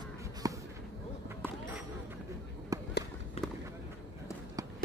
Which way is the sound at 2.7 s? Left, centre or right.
Centre.